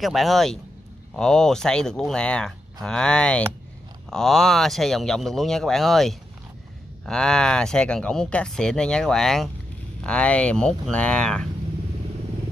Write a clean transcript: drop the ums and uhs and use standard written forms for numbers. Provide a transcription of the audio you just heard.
Các bạn ơi. Ồ, xây được luôn nè. Hai. Ồ, xây vòng vòng được luôn nha các bạn ơi. À, xe cần cẩu múc cát xịn đây nha các bạn. Đây, múc nè.